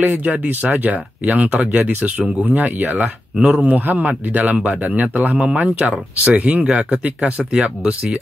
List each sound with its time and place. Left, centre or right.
0.0 s a man's voice: right
6.6 s speech: centre